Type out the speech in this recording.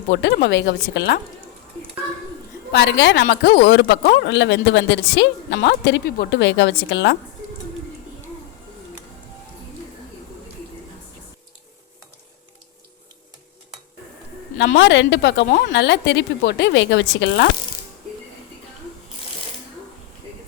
போட்டு நம்ம வேக வச்சுக்கலாம். பாருங்கள், நமக்கு ஒரு பக்கம் நல்லா வெந்து வந்துருச்சு. நம்ம திருப்பி போட்டு வேக வச்சுக்கலாம். நம்ம ரெண்டு பக்கமும் நல்லா திருப்பி போட்டு வேக வச்சுக்கலாம்.